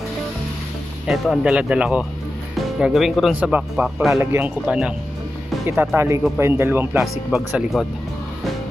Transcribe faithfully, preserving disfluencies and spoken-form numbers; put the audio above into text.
Ito ang dala-dala ko. Gagawin ko rin sa backpack, lalagyan ko pa ng, itatali ko pa yung dalawang plastic bag sa likod.